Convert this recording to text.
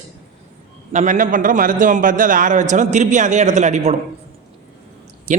நம்ம என்ன பண்ணுறோம், மருத்துவம் பார்த்து அதை ஆற வச்சாலும் திருப்பி அதே இடத்துல அடிபடும்.